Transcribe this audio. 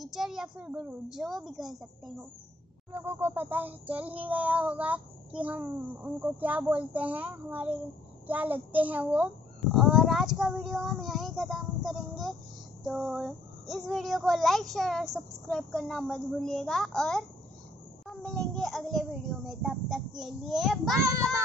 Teacher या फिर गुरु, जो भी कह सकते हो। आप लोगों को पता चल ही गया होगा कि हम उनको क्या बोलते हैं, हमारे क्या लगते हैं वो। और आज का वीडियो हम यहीं ख़त्म करेंगे। तो इस वीडियो को लाइक, शेयर और सब्सक्राइब करना मत भूलिएगा। और हम मिलेंगे अगले वीडियो में, तब तक के लिए बाय बाय।